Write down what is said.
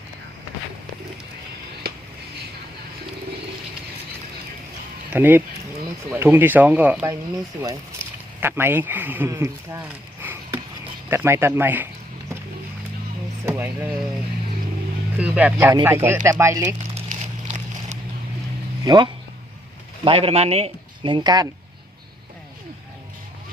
ตอนนี้ นี่ไม่สวย ถุงที่สองก็ ใบนี้ไม่สวย ตัดไหม อืมใช่ ตัดไหมตัดไหม ไม่สวยเลย คือแบบอยากใส่เยอะแต่ใบเล็ก เนาะใบประมาณนี้หนึ่งก้าน